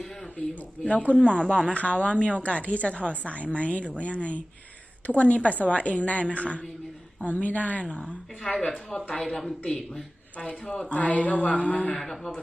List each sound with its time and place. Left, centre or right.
0.8 s speech: left
1.7 s speech: left
7.9 s speech: left
8.5 s speech: centre
10.9 s speech: left